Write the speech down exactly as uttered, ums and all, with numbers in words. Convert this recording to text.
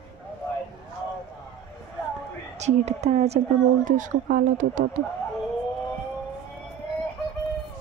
चीटता है जब मैं बोलती हूँ उसको काला तोता तो।